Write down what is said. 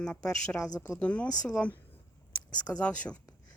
На перший раз заплодоносила. Сказав, що